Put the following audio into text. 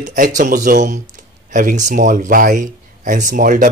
X chromosome having small y and small